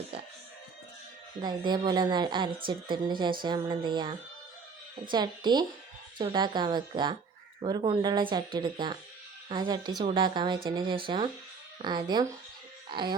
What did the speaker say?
ഇതേപോലെ ഒന്ന് അരച്ചെടുത്തതിന് ശേഷം നമ്മൾ എന്ത് ചെയ്യുക, ചട്ടി ചൂടാക്കാൻ വെക്കുക. ഒരു കുണ്ടുള്ള ചട്ടി എടുക്കുക. ആ ചട്ടി ചൂടാക്കാൻ വെച്ചതിന് ശേഷം ആദ്യം.